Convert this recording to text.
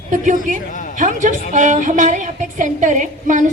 तो क्योंकि हम जब हमारे यहाँ पे एक सेंटर है मानुष।